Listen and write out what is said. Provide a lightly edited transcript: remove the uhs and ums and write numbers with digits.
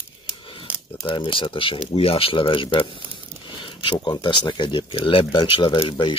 De természetesen gulyáslevesbe, sokan tesznek egyébként lebbencslevesbe is.